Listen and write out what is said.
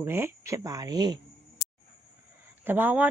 ပဲဖြစ်ပါတယ်။ သဘာဝ